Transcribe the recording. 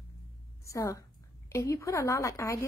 So if you put a lot like I did.